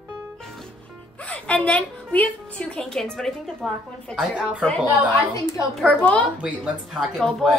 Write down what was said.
And then we have two Kankans, but I think the black one fits your outfit. Purple, no, I think go purple. Wait, let's pack it with what.